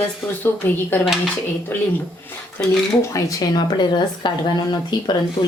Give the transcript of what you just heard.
વસ્તુ શું ભેગી કરવાની છે એ તો લીંબુ. તો લીંબુ હોય છે એનો આપણે રસ કાઢવાનો નથી, પરંતુ